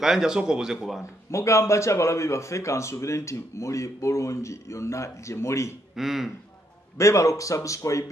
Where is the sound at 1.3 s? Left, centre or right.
Left.